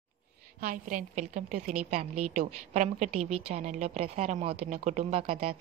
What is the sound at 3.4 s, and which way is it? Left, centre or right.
A woman's voice, right.